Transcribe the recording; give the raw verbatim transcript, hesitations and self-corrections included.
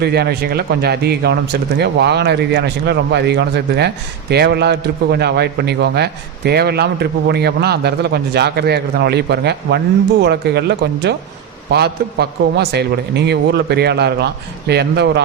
ரீதியான விஷயங்களில் கொஞ்சம் அதிக கவனம் செலுத்துங்க. வாகன ரீதியான விஷயங்களில் ரொம்ப அதிக கவனம் செலுத்துங்க. தேவையில்லாத ட்ரிப்பு கொஞ்சம் அவாய்ட் பண்ணிக்கோங்க. தேவையில்லாமல் ட்ரிப்பு போனீங்க அப்படின்னா அந்த இடத்துல கொஞ்சம் ஜாக்கிரதையாக இருக்கிறதுக்கான வழியை பாருங்கள். வன்பு வழக்குகளில் கொஞ்சம் பார்த்து பக்குவமாக செயல்படுங்க. நீங்கள் ஊரில் பெரிய ஆளாக இருக்கலாம், இல்லை எந்த ஒரு.